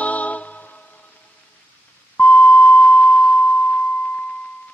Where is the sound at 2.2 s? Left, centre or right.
Left.